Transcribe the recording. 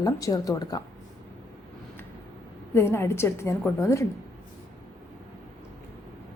ചേർത്ത് കൊടുക്കാം. ഇതിങ്ങനെ അടിച്ചെടുത്ത് ഞാൻ കൊണ്ടുവന്നിട്ടുണ്ട്.